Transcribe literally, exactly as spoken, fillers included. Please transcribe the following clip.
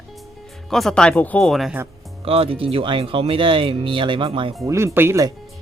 ก็สไตล์ Poco นะครับ ก็จริงๆ UI ของเขาไม่ได้มีอะไรมากมายหูลื่นปี๊ดเลย